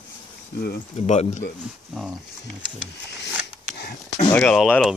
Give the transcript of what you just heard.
The button. Oh, okay. I got all that on.